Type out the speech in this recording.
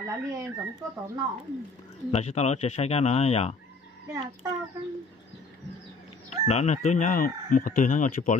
Là chỉ tao nói chơi sai cái nó giờ. Đó là tôi nhá một cái từ nó chỉ bỏ.